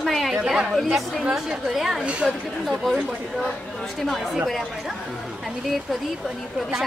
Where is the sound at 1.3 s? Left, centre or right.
Centre.